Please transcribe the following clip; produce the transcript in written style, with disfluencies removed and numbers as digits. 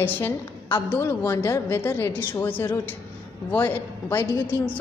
Question: Abdul wonder whether radish was a root. Why do you think so?